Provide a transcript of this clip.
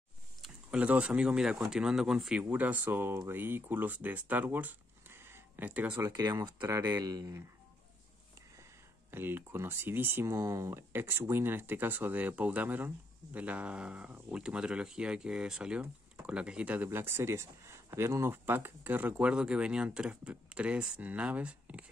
Hola a todos amigos, mira, continuando con figuras o vehículos de Star Wars. En este caso les quería mostrar el conocidísimo X-Wing, en este caso de Poe Dameron, de la última trilogía que salió, con la cajita de Black Series. Habían unos packs que recuerdo que venían tres naves.